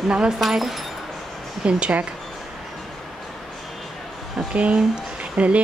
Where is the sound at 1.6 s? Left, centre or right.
Right.